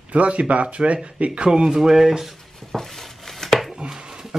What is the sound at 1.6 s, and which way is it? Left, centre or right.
Speech, centre.